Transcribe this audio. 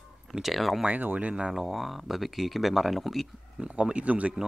Mình chạy nó nóng máy rồi nên là nó, bởi vì cái bề mặt này nó có một ít dung dịch nó.